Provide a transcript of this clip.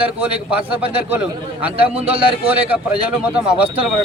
దగ్గర కోలేక, పాత సర్పంచ్ దగ్గర కోలేక, అంతకుముందు వాళ్ళ దగ్గర కోలేక ప్రజలు మొత్తం అవస్థలు.